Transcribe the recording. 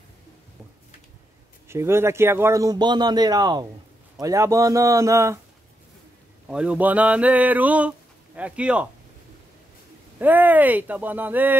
Chegando aqui agora no bananeiral. Olha a banana. Olha o bananeiro. É aqui, ó. Eita, bananeiro.